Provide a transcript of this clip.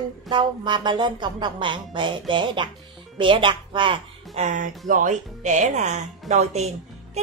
Đâu mà bà lên cộng đồng mạng để bịa đặt và gọi để là đòi tiền. Cái.